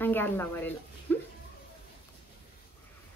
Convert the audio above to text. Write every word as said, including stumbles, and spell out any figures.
ನನಗೆ ಯಾರು ಲವರ್ ಇಲ್ಲ.